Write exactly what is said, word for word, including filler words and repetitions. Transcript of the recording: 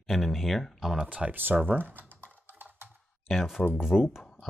And in here, I'm gonna type server. And for group, I'm